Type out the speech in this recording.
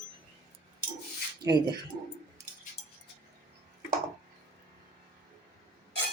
এই দেখুন।